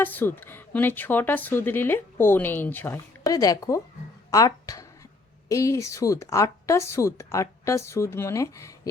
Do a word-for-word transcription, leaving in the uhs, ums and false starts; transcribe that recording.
সুত মানে ছটা সুত নিলে পৌনে ইঞ্চ হয়। পরে দেখো আট, এই সুত আটটা সুত, আটটা সুত মানে।